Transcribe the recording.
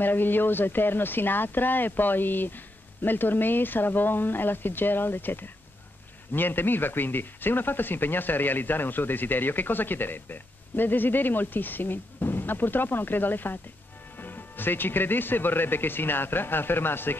Meraviglioso, eterno Sinatra e poi Mel Tormé, Sarah Vaughan, Ella Fitzgerald, eccetera. Niente Milva, quindi. Se una fata si impegnasse a realizzare un suo desiderio, che cosa chiederebbe? Beh, desideri moltissimi, ma purtroppo non credo alle fate. Se ci credesse, vorrebbe che Sinatra affermasse